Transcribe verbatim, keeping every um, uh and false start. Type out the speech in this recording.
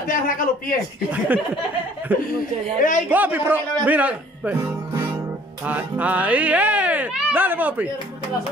Te arranca los pies. Papi, pero mira. Ahí, eh. Dale, papi.